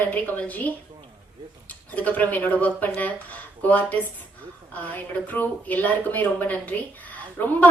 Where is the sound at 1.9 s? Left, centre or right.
Left.